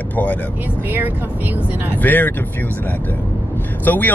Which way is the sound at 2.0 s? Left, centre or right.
Left.